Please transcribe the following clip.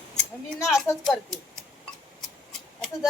मग मी ना असंच करते. असं.